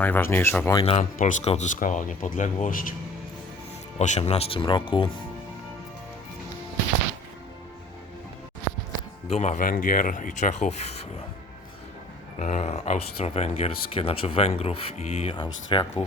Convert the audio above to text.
Najważniejsza wojna. Polska odzyskała niepodległość w 18 roku. Duma Węgier i Czechów, austro-węgierskie, znaczy Węgrów i Austriaków.